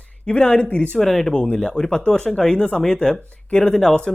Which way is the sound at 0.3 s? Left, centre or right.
Left.